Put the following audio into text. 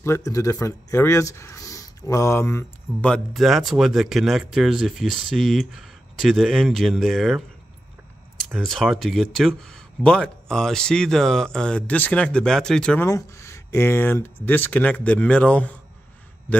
Split into different areas. But that's what the connectors, if you see to the engine there, and it's hard to get to, but see the disconnect the battery terminal and disconnect the middle.